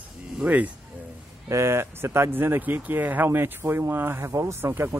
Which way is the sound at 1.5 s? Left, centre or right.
Right.